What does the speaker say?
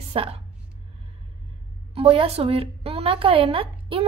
Voy a subir una cadena y